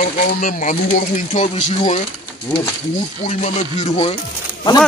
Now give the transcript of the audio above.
কাৰণে মানুহৰ সংখ্যাও বেছি হয়, বহুত পৰিমাণে ভিৰ হয়। মানে।